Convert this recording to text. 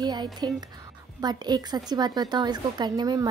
I think. But एक सच्ची बात बताऊँ, इसको करने में।